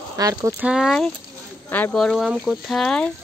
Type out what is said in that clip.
আর কোথায়? আর বড় আম কোথায়?